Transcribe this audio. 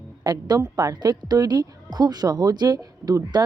একদম পারফেক্ট তৈরি, খুব সহজে দুর্দান্ত।